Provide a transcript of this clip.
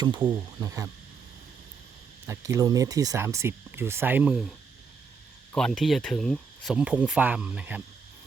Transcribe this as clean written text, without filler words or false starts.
ชมพูนะครับ หลักกิโลเมตรที่ 30 อยู่ซ้ายมือ ก่อนที่จะถึงสมพงษ์ฟาร์มนะครับ